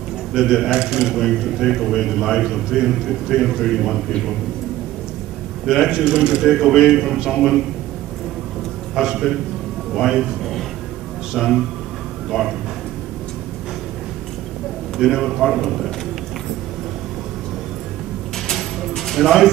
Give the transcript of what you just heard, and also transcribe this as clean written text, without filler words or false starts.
That their action is going to take away the lives of 331 people. Their action is going to take away from someone husband, wife, son, daughter. They never thought about that. And I